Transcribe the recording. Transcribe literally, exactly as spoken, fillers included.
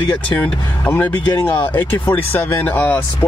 To get tuned. I'm gonna be getting a A K forty-seven uh, Sport.